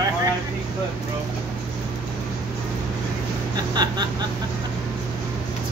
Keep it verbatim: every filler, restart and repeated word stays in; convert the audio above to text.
R I P Clip, bro.